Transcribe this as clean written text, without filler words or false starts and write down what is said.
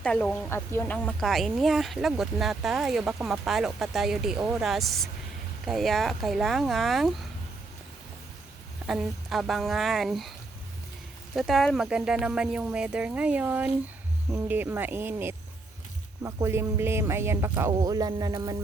Talong at yun ang makain niya. Lagot na tayo, baka mapalo pa tayo di oras. Kaya kailangan abangan. Total, maganda naman yung weather ngayon. Hindi mainit. Makulimlim. Ayan, baka uulan na naman.